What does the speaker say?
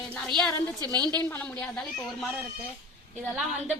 நிறைய இருந்துச்சு, மெயின்டைன் பண்ண முடியாதால இப்போ ஒரு மரம் இருக்கு. இதெல்லாம் வந்து.